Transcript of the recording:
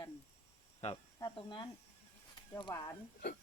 ครับ ถ้าตรงนั้นจะหวาน